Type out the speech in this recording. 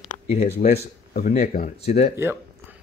It has less of a neck on it. See that? Yep.